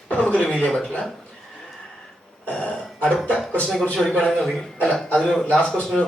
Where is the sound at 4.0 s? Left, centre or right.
Centre.